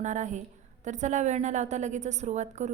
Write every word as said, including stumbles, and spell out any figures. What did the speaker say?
आहे. तर चला वेळ न लावता लगेचच सुरुवात करू.